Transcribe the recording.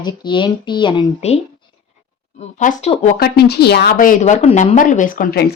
ఏంటి అని అంటే ఫస్ట్ 1 నుంచి 55 వరకు నెంబర్లు వేసుకోండి ఫ్రెండ్స్.